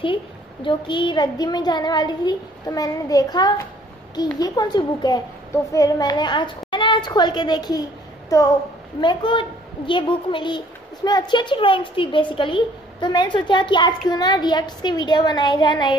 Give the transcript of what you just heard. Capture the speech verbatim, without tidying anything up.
थी जो कि रद्दी में जाने वाली थी। तो मैंने देखा कि ये कौन सी बुक है, तो फिर मैंने आज मैंने आज खोल के देखी तो मेरे को ये बुक मिली। इसमें अच्छी अच्छी ड्राइंग्स थी बेसिकली। तो मैंने सोचा कि आज क्यों ना रिएक्ट्स के वीडियो बनाए जाए नए।